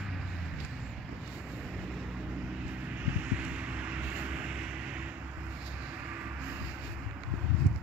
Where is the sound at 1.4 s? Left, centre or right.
Centre.